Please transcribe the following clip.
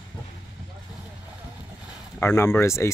Our number is